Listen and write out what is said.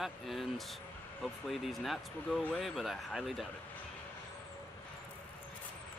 And hopefully these gnats will go away, but I highly doubt it.